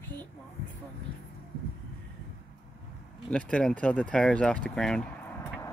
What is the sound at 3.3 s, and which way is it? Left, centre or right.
Speech, centre.